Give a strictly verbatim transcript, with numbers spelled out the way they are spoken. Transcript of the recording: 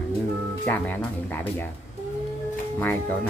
Như cha mẹ nó hiện tại bây giờ. Mai cho nó.